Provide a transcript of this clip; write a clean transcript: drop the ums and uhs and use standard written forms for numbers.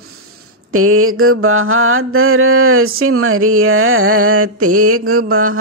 Tegh Bahadur सिमरियै, Tegh.